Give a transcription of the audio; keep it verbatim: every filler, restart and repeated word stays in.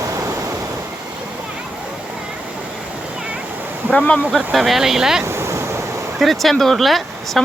பிரம்ம முகூர்த்த வேளையில் திருச்செந்தூரில்.